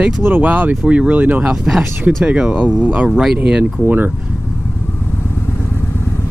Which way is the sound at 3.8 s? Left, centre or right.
Right.